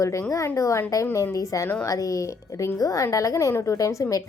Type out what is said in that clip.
Ring. And one time నేను తీసాను అది రింగ్. అండ్ అలాగే నేను 2 టైమ్స్ మెట్టు.